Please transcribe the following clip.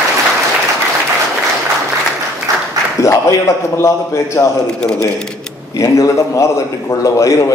இது அவையடக்கமில்லாத பேச்சாக இருக்கிறதே, எங்களிடம் மாறுதட்டிக் கொள்ள வைர.